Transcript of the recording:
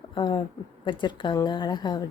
வச்சுருக்காங்க அழகாக.